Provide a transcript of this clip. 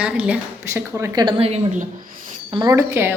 പക്ഷെ കുറേ കിടന്നു കഴിയുമ്പോഴല്ലോ നമ്മളോട്.